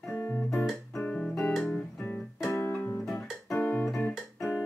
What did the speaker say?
(no speech)